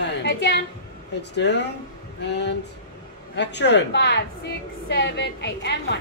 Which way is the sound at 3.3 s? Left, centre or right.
Left.